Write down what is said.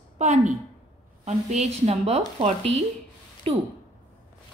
Pani on page number 42.